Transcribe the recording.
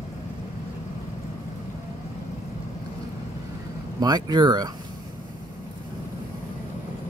Mike Jura.